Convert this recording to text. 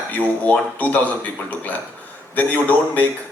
You want 2,000 people to clap. Then you don't make.